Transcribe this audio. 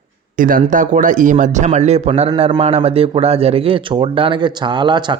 ఇదంతా కూడా ఈ మధ్య మళ్ళీ పునర్నిర్మాణం అది కూడా జరిగి చూడడానికి చాలా.